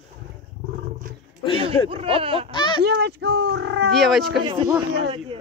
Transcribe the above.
Ура! Девочка, ура! Девочка. Молодец.